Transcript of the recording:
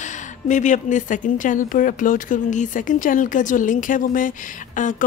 मैं भी अपने सेकंड चैनल पर अपलोड करूँगी। सेकंड चैनल का जो लिंक है वो मैं।